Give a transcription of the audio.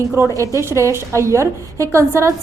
Road येथे श्रेयस अय्यर हे कंसराज.